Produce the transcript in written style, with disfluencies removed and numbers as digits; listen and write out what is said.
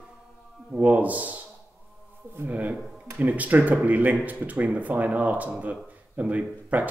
was inextricably linked between the fine art and the